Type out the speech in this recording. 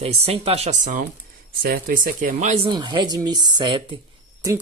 Sem taxação, certo? Esse aqui é mais um Redmi 7,